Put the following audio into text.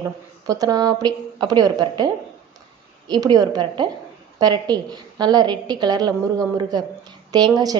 பொத்தனா அப்படி அப்படி ஒரு பெரட்டு, இப்படி ஒரு பெரட்டு பெரட்டி நல்லா ரெட்டி கலரில் முருக முருக தேங்காய்.